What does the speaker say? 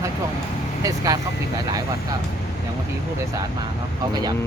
ถ้าช่วงเทศกาลเขาปิดหลาย ๆ วันก็อย่างบางทีผู้โดยสารมาเนาะเขาก็อยาก